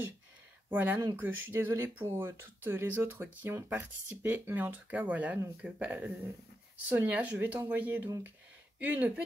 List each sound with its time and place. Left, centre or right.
0.7 s speech: centre